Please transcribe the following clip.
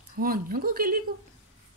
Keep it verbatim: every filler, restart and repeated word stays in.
हानिया को केली को।